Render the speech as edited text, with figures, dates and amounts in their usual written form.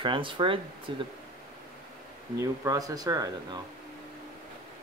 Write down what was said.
Transferred to the new processor. I don't know.